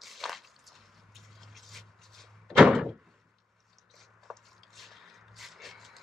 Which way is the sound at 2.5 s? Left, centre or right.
Centre.